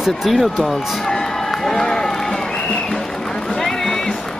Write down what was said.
Der Dino-Tanz.